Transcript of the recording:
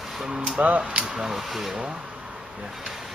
썸바 이상 없고요. 예.